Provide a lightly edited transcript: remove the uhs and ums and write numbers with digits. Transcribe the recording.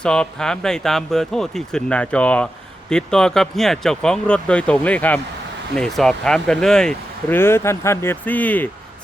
สอบถามได้ตามเบอร์โทรที่ขึ้นหน้าจอ ติดต่อกับเฮียเจ้าของรถโดยตรงเลยครับนี่สอบถามกันเลย หรือท่าน FC